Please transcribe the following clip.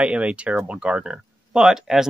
I am a terrible gardener. But as